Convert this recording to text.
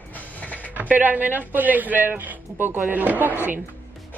Pero al menos podréis ver un poco del unboxing.